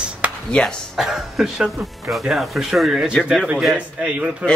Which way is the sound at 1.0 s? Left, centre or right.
Centre.